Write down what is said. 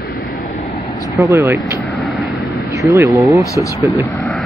It's probably like, it's really low, so it's about the